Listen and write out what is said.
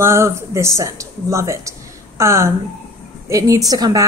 Love this scent. Love it. It needs to come back.